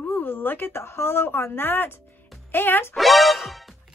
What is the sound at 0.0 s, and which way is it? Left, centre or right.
Speech, left.